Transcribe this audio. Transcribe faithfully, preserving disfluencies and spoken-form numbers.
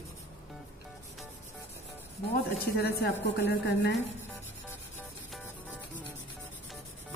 बहुत अच्छी तरह से आपको कलर करना है।